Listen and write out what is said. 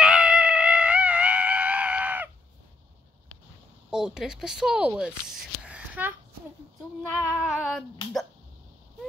Outras pessoas. Não nada.